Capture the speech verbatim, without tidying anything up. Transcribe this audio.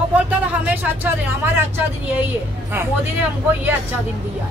वो बोलता था हमेशा अच्छा दिन, हमारा अच्छा दिन यही है। हाँ। मोदी ने हमको ये अच्छा दिन दिया।